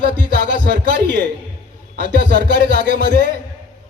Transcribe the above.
ती जागा सरकारी आहे आणि त्या सरकारी जागेमध्ये.